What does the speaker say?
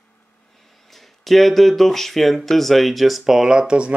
Kiedy Duch Święty zejdzie z pola, to